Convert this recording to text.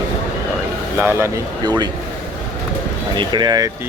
लाल आणि पिवळी. आणि इकडे आहे ती.